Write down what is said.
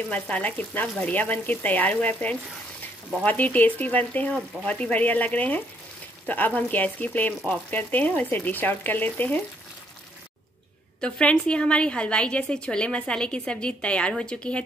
मसाला कितना बढ़िया बन के तैयार हुआ है फ्रेंड्स, बहुत ही टेस्टी बनते हैं और बहुत ही बढ़िया लग रहे हैं। तो अब हम गैस की फ्लेम ऑफ करते हैं और इसे डिश आउट कर लेते हैं। तो फ्रेंड्स, ये हमारी हलवाई जैसे छोले मसाले की सब्जी तैयार हो चुकी है।